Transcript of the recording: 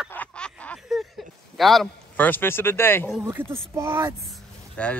Got him. First fish of the day. Oh, look at the spots. That